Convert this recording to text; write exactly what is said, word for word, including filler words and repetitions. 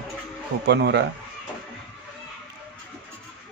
Open हो रहा है।